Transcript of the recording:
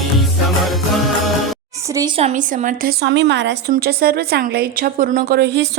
श्री स्वामी समर्थ. स्वामी महाराज तुमच्या सर्व चांगल्या इच्छा पूर्ण करो ही.